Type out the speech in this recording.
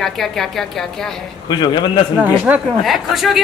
क्या क्या क्या क्या क्या क्या है। खुश हो गया बंदा सुन के। है, खुश हो गया।